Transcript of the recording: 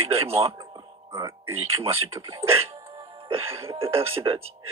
Écris-moi. Écris-moi, s'il te plaît. Merci, Daddy.